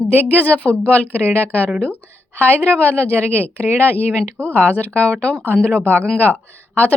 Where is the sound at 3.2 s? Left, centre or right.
Right.